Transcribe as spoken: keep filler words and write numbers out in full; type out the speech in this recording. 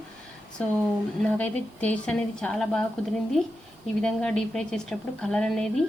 So నాకైతే taste అనేది చాలా బాగా కుదిరింది. ఈ విధంగా డీప్ ఫ్రై చేసేటప్పుడు కలర్ అనేది.